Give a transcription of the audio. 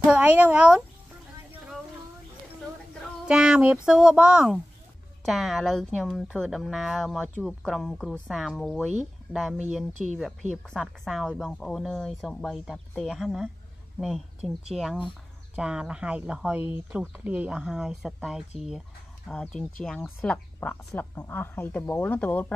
ធ្វើអីហ្នឹងអូន? ចា ជំរាបសួរបង។ ចា ឥឡូវខ្ញុំធ្វើដំណើរមកជួបក្រុមគ្រួសារមួយ ដែលមានជីវភាពខ្សត់ខ្សោយបងប្អូនអើយ សំបីតែផ្ទះណា នេះជញ្ជាំងចាលហែកលហុយធ្លុះធ្លាយអស់ហើយ សុទ្ធតែជាជញ្ជាំងស្លឹកប្រក់ស្លឹកទាំងអស់ហើយ ដបូលហ្នឹងដបូល។